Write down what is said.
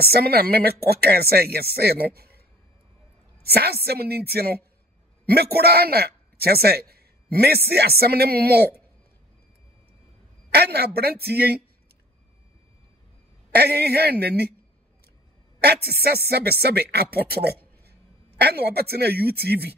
Asɛm no a meme kɔkae sɛ yɛsee no, saa asɛm no nti no, me koraa na kyerɛ sɛ mesi asɛm no mmɔ. Ɛna aberanteɛ yi ɛhenhɛn n'ani ɛte sɛ sɛbesɛbe apɔtorɔ, ɛna ɔbɛtena UTV.